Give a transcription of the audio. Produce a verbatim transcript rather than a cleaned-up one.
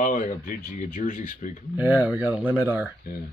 I'm teaching you Jersey speak. Yeah, we got to limit our Yeah.